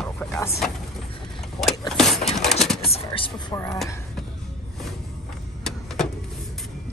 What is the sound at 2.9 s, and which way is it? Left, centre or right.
Speech, left.